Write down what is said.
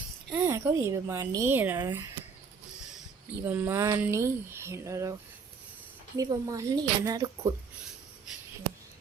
ก็มีประมาณนี้นะ มีประมาณนี้เห็นแล้ว มีประมาณนี้นะทุกคน